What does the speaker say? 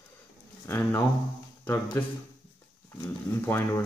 And now tuck this point over.